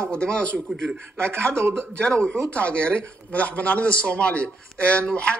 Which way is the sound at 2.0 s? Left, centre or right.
Centre.